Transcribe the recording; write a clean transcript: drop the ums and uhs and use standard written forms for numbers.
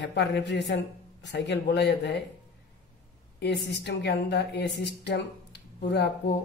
Vapour refrigeration cycle बोला जाता है। ये सिस्टम के अंदर ये सिस्टम पूरा आपको